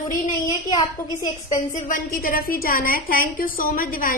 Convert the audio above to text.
जरूरी नहीं है कि आपको किसी एक्सपेंसिव वन की तरफ ही जाना है। Thank you so much divine.